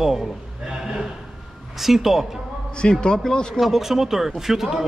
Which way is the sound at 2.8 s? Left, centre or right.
Left.